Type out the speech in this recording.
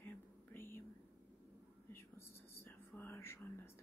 Kein Problem. Ich wusste es ja vorher schon, dass